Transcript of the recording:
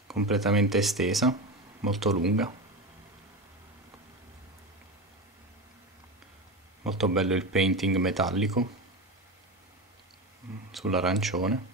Completamente estesa, molto lunga. Molto bello il painting metallico sull'arancione.